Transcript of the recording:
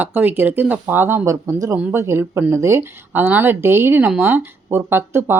தக்க வைக்கிறதுக்கு இந்த பாதாம் பருப்பு வந்து ரொம்ப ஹெல்ப் பண்ணுது. அதனால் டெய்லி நம்ம ஒரு 10.